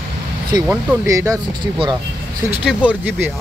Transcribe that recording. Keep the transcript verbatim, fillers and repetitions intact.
C one twenty எயிட்டா sixty ஃபோரா? Sixty four GB.